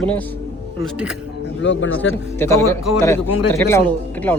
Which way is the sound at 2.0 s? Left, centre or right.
Centre.